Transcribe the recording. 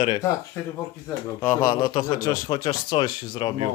Tak, 4 worki zebrał. Aha, no to chociaż coś zrobił. No.